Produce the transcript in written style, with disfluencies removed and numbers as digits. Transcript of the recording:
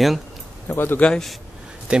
Negócio do gás. Tem.